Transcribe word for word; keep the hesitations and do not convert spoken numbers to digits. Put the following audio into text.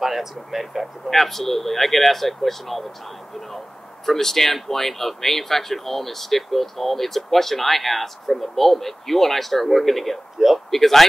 Financing of manufactured home? Absolutely. I get asked that question all the time, you know, from the standpoint of manufactured home and stick-built home. It's a question I ask from the moment you and I start working together. Yep. Because I